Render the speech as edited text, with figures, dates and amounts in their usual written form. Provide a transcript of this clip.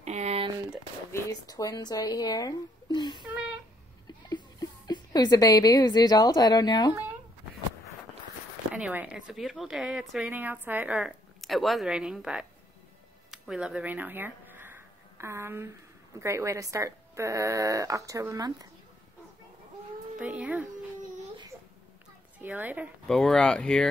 And these twins right here. Who's a baby? Who's the adult? I don't know. Anyway, it's a beautiful day. It's raining outside, or it was raining, but we love the rain out here. Great way to start the October month. But yeah, see you later. But we're out here.